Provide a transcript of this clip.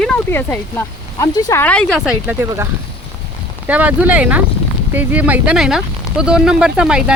नव्हती या साईडला. आमची शाळा आहे ज्या साईडला, ते बघा त्या बाजूला आहे ना, ते जे मैदान आहे ना, तो 2 नंबरचा मैदान.